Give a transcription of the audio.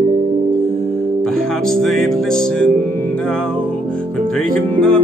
Perhaps they'd listen now, but they could not.